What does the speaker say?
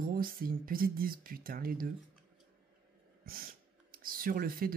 Gros, c'est une petite dispute, hein, les deux, sur le fait de